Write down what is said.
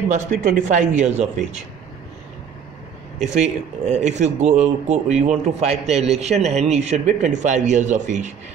Must be 25 years of age. If you want to fight the election, and you should be 25 years of age.